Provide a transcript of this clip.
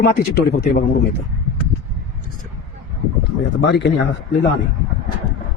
माती चिकटवली फक्त हे बघा मुरुम इथं. म्हणजे आता बारीक आहे नाही, हा लई लहान आहे.